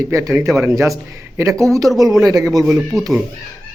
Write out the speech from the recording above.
এই পেয়ারটা নিতে পারেন। জাস্ট এটা কবুতর বলবো না, এটাকে বলবো হলো পুতুল।